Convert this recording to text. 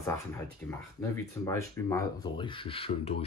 Sachen halt gemacht, ne? Wie zum Beispiel mal so richtig schön durch.